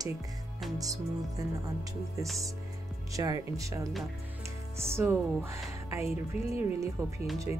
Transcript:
Stick and smoothen onto this jar, inshallah. So I really, really hope you enjoyed.